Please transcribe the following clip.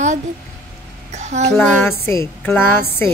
Klase. Klase.